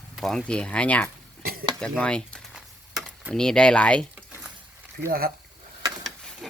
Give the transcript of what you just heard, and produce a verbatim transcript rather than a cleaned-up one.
ของที่หายาก จักหน่อย วันนี้ได้หลาย เรือครับ